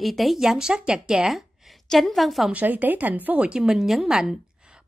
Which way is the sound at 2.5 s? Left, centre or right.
Right.